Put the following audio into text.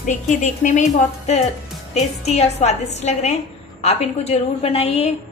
देखिए, देखने में ही बहुत टेस्टी और स्वादिष्ट लग रहे हैं। आप इनको ज़रूर बनाइए।